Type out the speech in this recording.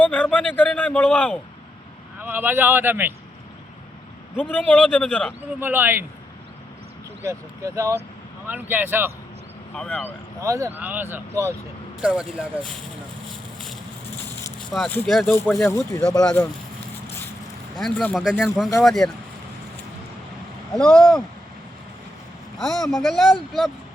મહેરબાની કરીને અહીં મળવા આવો. આવો, આ બાજુ આવો તમે. રૂબરૂ મળો તમે જરા. રૂબરૂ મળો આવીને. શું કહે છે? કે છે આવવાનું? આવવાનું કહે છે. આવે આવે. આવે છે ને? આવે છે. તો આવશે. કરવાથી લાગે છે. પાછું ઘેર જવું પડશે. શું થયું છે બલાદો? લાઈન પેલા મગનજાને ફોન કરવા દે ને. હલો, હા મગનલાલ, પેલા.